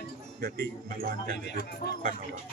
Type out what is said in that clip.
แบบพี่มาลอนกันเลยพี่ควันออก